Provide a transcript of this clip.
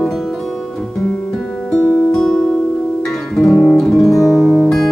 (no speech)